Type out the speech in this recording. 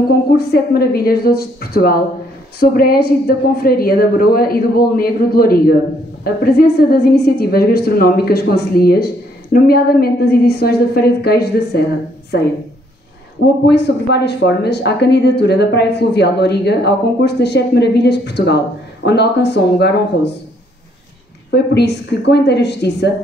No concurso Sete Maravilhas Doces de Portugal, sobre a égide da Confraria da Broa e do Bolo Negro de Loriga. A presença das iniciativas gastronómicas concelhias, nomeadamente nas edições da Feira de Queijos da Serra, Ceia. O apoio sobre várias formas à candidatura da Praia Fluvial de Loriga ao concurso das Sete Maravilhas de Portugal, onde alcançou um lugar honroso. Foi por isso que, com inteira justiça,